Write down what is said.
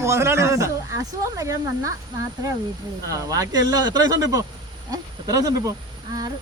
മുതലാളി വേണ്ട. അസുഖം വല്ലതും വന്നാൽ മാത്രമേ വീട്ടിൽ. ബാക്കി എല്ലാം എത്ര വയസ്സുണ്ട് ഇപ്പൊ? എത്ര വയസ്സുണ്ട് ഇപ്പൊ? 6.